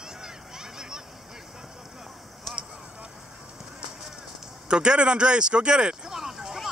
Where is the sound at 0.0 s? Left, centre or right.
Centre.